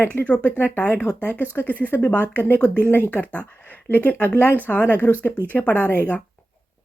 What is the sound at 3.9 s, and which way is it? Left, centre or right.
Speech, left.